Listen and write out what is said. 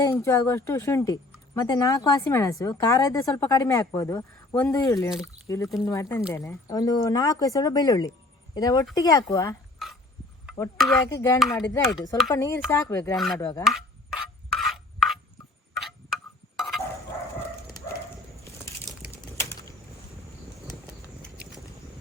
ಇಂಚು ಆಗುವಷ್ಟು ಶುಂಠಿ ಮತ್ತು 4 ಹಸಿಮೆಣಸು. ಖಾರ ಇದ್ದರೆ ಸ್ವಲ್ಪ ಕಡಿಮೆ ಹಾಕ್ಬೋದು. ಒಂದು ಈರುಳ್ಳಿ ನೋಡಿ, ಈರುಳ್ಳಿ ತುಂಡು ಮಾಡಿ ತಂದೇನೆ. ಒಂದು 4 ಎಸಳು ಬೆಳ್ಳುಳ್ಳಿ ಇದರ ಒಟ್ಟಿಗೆ ಹಾಕುವ. ಒಟ್ಟಿಗೆ ಹಾಕಿ ಗ್ರೈಂಡ್ ಮಾಡಿದರೆ ಆಯಿತು. ಸ್ವಲ್ಪ ನೀರು ಸಹ ಹಾಕ್ಬೇಕು ಗ್ರೈಂಡ್ ಮಾಡುವಾಗ.